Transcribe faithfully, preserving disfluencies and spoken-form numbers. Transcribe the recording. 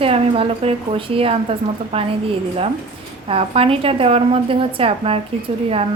আমি ভালো করে কষিয়ে আন্দাজ মতো পানি দিয়ে দিলাম। পানিটা দেওয়ার মধ্যে হচ্ছে আপনার খিচুড়ি রান্না।